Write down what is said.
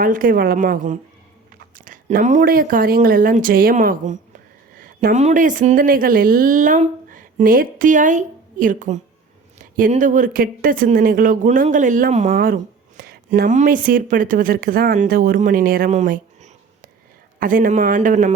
வாழ்க்கை வளமாகும். நம்முடைய காரியங்கள் எல்லாம் ஜெயமாகும். நம்முடைய சிந்தனைகள் எல்லாம் நேர்த்தியாய் இருக்கும். எந்த ஒரு கெட்ட சிந்தனைகளோ குணங்கள் எல்லாம் மாறும். நம்மை சீர்படுத்துவதற்கு தான் அந்த ஒரு மணி நேரமுமே. அதை நம்ம ஆண்டவர் நம்ம.